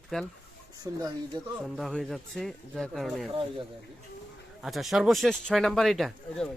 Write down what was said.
কাল সন্ধ্যা হয়ে যেত, সন্ধ্যা হয়ে যাচ্ছে, যার কারণে আর কি। হয়ে যাবে আর কি। আচ্ছা, সর্বশেষ 6 নাম্বার এটা। এটা ভাই।